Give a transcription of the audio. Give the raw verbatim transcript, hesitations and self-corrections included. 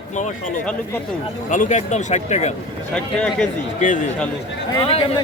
মামা শালুক। শালুক কত? শালুক একদম ষাট টাকা। ষাট টাকা কেজি। কেজি। শালুক।